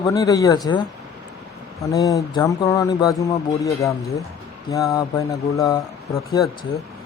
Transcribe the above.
બની રહ્યા છે અને જામકંડોરણાની બાજુમાં બોરિયા ગામ છે, ત્યાં આ ભાઈના ગોલા પ્રખ્યાત છે.